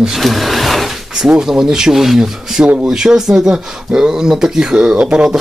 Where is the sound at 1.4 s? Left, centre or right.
Centre.